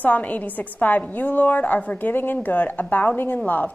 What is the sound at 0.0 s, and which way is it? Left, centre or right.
A woman's voice, left.